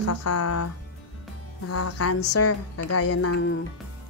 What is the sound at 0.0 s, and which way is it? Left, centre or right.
Music, left.